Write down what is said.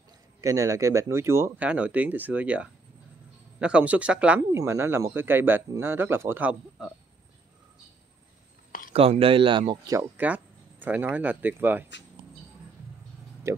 Cây này là cây bệt núi Chúa, khá nổi tiếng từ xưa đến giờ. Nó không xuất sắc lắm nhưng mà nó là một cái cây bệt nó rất là phổ thông. Còn đây là một chậu cát phải nói là tuyệt vời. Chậu.